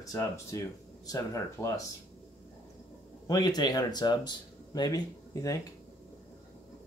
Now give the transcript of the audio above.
Subs too. 700 plus. When we get to 800 subs, maybe, you think?